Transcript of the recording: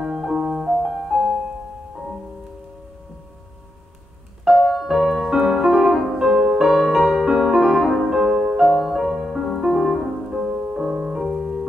(no speech)